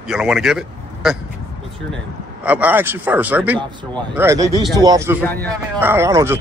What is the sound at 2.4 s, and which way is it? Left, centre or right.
Speech, centre.